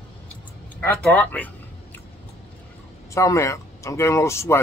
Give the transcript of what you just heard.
That got me. Tell me, I'm getting a little sweaty.